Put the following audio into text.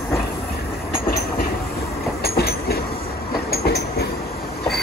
(no speech)